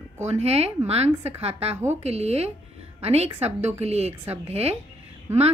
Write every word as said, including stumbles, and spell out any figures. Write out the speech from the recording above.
कौन है? मांस खाता हो के लिए अनेक शब्दों के लिए एक शब्द है।